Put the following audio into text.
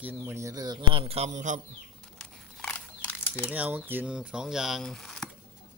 กินมื้อนี้เลิกงานค่ำครับ ซื้อแนวมากินสองอย่าง